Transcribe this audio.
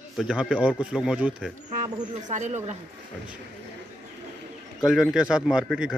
तो यहाँ पे और कुछ लोग मौजूद थे? हाँ, बहुत लोग, सारे लोग रहे। अच्छा, कल जो इनके साथ मारपीट की।